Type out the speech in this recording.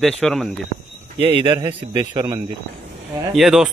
सिद्धेश्वर मंदिर, ये इधर है सिद्धेश्वर मंदिर। ये दोस्तों।